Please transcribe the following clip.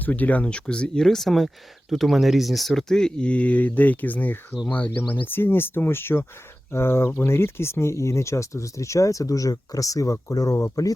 Цю діляночку з ірисами. Тут у мене різні сорти, і деякі з них мають для мене цінність, тому що вони рідкісні і не часто зустрічаються. Дуже красива кольорова палітра.